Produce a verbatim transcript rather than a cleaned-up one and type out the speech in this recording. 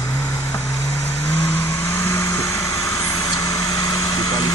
Di balik.